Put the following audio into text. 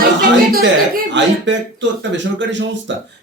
I-PAC তো একটা বেসরকারি সংস্থা।